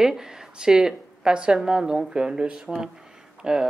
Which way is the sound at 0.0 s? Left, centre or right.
Centre.